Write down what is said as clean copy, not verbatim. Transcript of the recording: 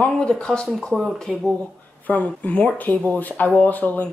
Along with a custom coiled cable from Mort Cables, I will also link